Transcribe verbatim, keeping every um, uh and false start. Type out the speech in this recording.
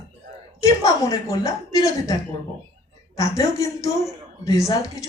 কিংবা মনে করলাম বিরোধিতা করব, তাতেও কিন্তু রেজাল্ট কিছু।